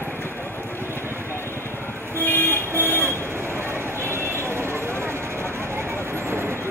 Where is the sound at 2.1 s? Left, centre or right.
Left.